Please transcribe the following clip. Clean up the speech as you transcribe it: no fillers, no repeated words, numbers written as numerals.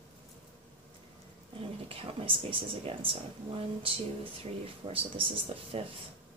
And I'm going to count my spaces again. So I have 1, 2, 3, 4. So this is the fifth.